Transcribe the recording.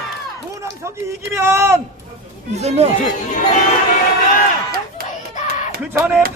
조남석이 이기면 이재명. 그 전에.